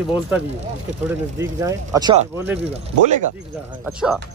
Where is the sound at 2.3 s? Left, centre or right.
Centre.